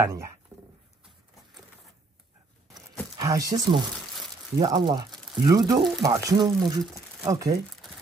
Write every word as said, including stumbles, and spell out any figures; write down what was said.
ثانية. هاي شو اسمه؟ يا الله، لودو ما اعرف شنو موجود. Okay.